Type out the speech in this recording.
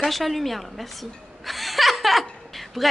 Cache la lumière là, merci.